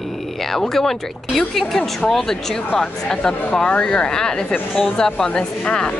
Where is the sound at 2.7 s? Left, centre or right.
Centre.